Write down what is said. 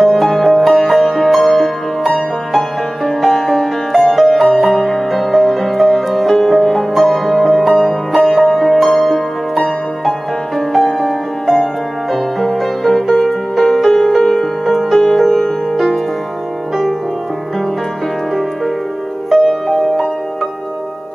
(no speech)